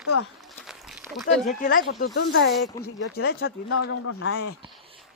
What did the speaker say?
Kuv tuaj nrhiav tsis laib kuv tus tub ntxawg, kuv nrhiav yuav tsis laib tsho tim no zoo rau hnav.